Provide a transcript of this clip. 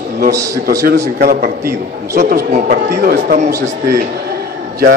Las situaciones en cada partido. Nosotros como partido estamos ya.